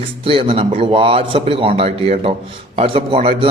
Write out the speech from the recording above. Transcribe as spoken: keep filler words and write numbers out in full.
three എന്ന നമ്പറിൽ വാട്സപ്പിൽ കോൺടാക്ട് ചെയ്യുക കേട്ടോ. WhatsApp contact.